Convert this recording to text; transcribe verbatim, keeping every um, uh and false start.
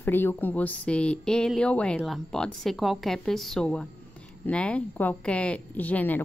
Frio com você, ele ou ela, pode ser qualquer pessoa, né? Qualquer gênero.